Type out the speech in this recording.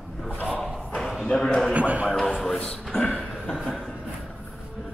You never know when you might buy a Rolls Royce.